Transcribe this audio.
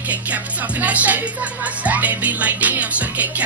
Can't cap talking that shit. They be like, damn, so can't cap.